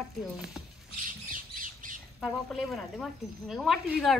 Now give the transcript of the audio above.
माटी हो। पर पापा ले बना दे माटी, मेरे को माटी बिगाड़।